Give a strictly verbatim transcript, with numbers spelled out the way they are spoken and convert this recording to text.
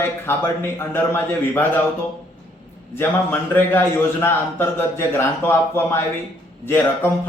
ખાબડની અંડરમાં જે વિભાગ આવતો, જેમાં મનરેગા યોજના અંતર્ગત જે ગ્રાન્ટો આપવામાં આવી, જે રકમ.